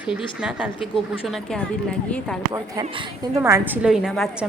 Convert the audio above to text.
ফেলিস না, কালকে গোপুসোনাকে আবির লাগিয়ে তারপর খেল, কিন্তু মানছিলই না বাচ্চা।